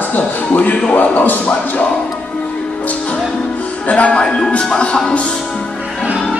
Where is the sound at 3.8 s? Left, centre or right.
Left.